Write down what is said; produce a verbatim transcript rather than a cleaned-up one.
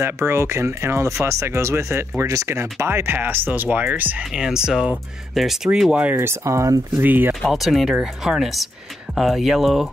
That broke and, and all the fuss that goes with it. We're just gonna bypass those wires. And so there's three wires on the alternator harness, uh, yellow,